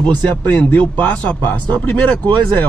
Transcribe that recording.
Você aprender o passo a passo. Então a primeira coisa é,